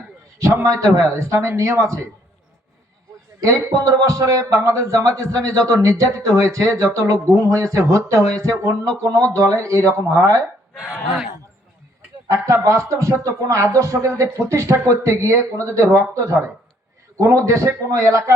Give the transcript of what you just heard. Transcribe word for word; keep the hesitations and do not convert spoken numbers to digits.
সম্মানিত ভাইয়া, ইসলামের নিয়ম আছে। এই পনেরো বছরে বাংলাদেশ জামায়াতে ইসলামী যত নির্যাতিত হয়েছে, যত লোক গুম হয়েছে, হত্যা হয়েছে, অন্য কোন দলের এরকম হয়। একটা বাস্তব সত্য, কোনো আদর্শকে যদি প্রতিষ্ঠা করতে গিয়ে কোনো যদি রক্ত ঝরে, কোনো দেশে কোনো এলাকা।